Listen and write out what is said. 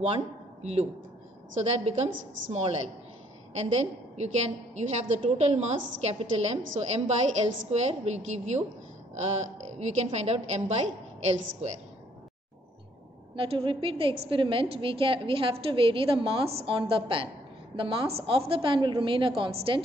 One loop. So that becomes small l. And then you have the total mass capital M. So M by L square will give you, you can find out M by L square. Now to repeat the experiment, we have to vary the mass on the pan. The mass of the pan will remain a constant.